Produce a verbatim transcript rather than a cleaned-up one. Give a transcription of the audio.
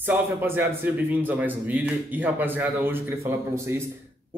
Salve, rapaziada, sejam bem-vindos a mais um vídeo. E, rapaziada, hoje eu queria falar pra vocês.